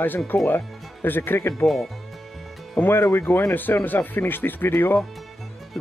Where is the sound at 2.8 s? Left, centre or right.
Left.